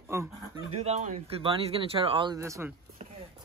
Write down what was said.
Oh, you do that one, because Bonnie's gonna try to ollie this one. Okay.